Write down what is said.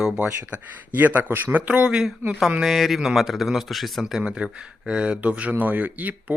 Бачите. Є також метрові, ну там не рівно метр, 96 см довжиною, і по